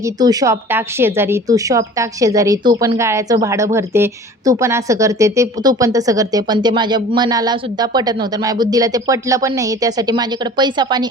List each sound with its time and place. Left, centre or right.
0.0 s speech: centre